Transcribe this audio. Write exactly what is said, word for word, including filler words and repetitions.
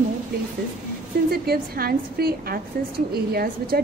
More places since it gives hands-free access to areas which are